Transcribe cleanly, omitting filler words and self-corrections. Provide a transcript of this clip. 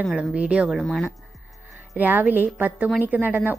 വീഡിയോകളുമാണ്. രാവിലെ 10 മണിക്ക് നടന്ന.